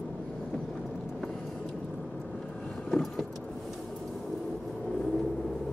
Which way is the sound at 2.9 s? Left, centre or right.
Centre.